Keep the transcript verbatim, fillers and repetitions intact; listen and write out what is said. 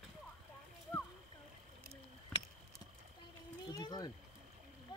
What'd you find?